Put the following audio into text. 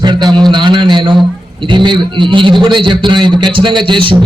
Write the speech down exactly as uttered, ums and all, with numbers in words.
పెడతాము నాన్న నేను. ఇది మీ ఇది కూడా నేను చెప్తున్నాను, ఇది ఖచ్చితంగా చేసి.